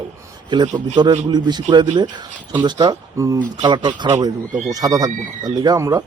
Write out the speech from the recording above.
খেলে তো ভিতরেরগুলি বেশি করে দিলে সন্দেশটা কালারটা খারাপ হয়ে যাবে, তখন সাদা থাকবো না। তার লিগে আমরা।